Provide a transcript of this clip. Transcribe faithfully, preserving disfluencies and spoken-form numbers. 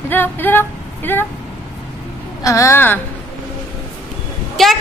इधर आओ, इधर आओ, इधर आओ। हाँ। क्या?